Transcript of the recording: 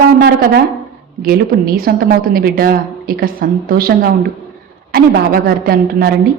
ఉన్నారు కదా, గెలుపు నీ సొంతమవుతుంది బిడ్డ, ఇక సంతోషంగా ఉండు అని బాబాగారితో అంటున్నారండి.